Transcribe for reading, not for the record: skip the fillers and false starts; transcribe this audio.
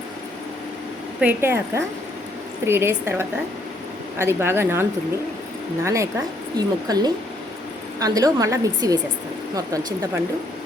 పెట్టాక 3 డేస్ తర్వాత అది బాగా నానుతుంది. నానాక ఈ ముక్కల్ని అందులో మళ్ళీ మిక్సీ వేసేస్తాను. మొత్తం చింతపండు.